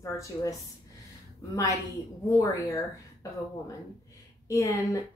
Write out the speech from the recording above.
Virtuous, mighty warrior of a woman in